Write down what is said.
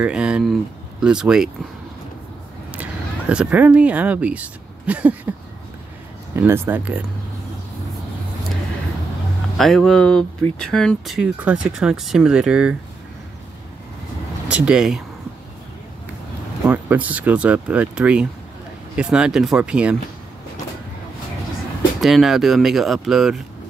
And lose weight. Because apparently I'm a beast. And that's not good. I will return to Classic Sonic Simulator today. Once this goes up at 3. If not, then 4 p.m. Then I'll do a mega upload.